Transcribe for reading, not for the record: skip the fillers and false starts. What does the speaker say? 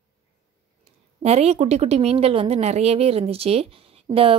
நிறைய குட்டி குட்டி மீன்கள் வந்து நிறையவே இருந்துச்சு. இந்த